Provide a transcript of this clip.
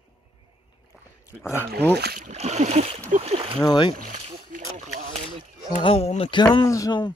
Oh. Really? Oh, on the cans.